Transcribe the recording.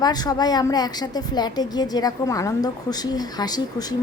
আবার সবাই আমরা একসাথে ফ্ল্যাটে গিয়ে যেরকম আনন্দ খুশি হাসি খুশি।